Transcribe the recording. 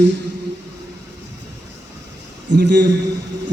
എന്നിട്ട്.